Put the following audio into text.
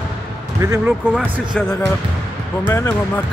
Vidim Luku Vasića da ga pomenemo makar.